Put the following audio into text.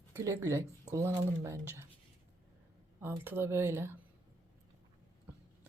Güle güle kullanalım bence. Altı da böyle.